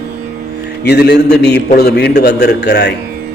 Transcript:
இதிலிருந்து நீ இப்பொழுது மீண்டு வந்திருக்கிறாய்.